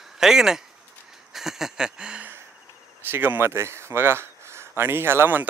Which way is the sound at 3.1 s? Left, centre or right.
Right.